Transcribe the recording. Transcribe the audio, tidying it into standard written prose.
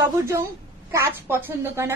জবরজং কাজ পছন্দ করে না।